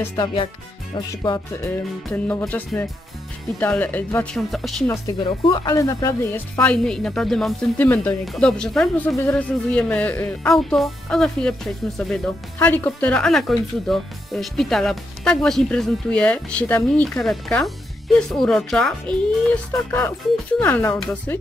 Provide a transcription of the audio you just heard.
Zestaw jak na przykład ten nowoczesny szpital 2018 roku, ale naprawdę jest fajny i naprawdę mam sentyment do niego. Dobrze, najpierw sobie zrecenzujemy auto, a za chwilę przejdźmy sobie do helikoptera, a na końcu do szpitala. Tak właśnie prezentuje się ta mini karetka. Jest urocza i jest taka funkcjonalna dosyć.